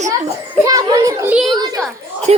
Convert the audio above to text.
Це поліклініка. Це